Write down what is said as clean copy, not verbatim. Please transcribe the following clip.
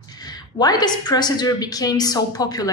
Why this procedure became so popular?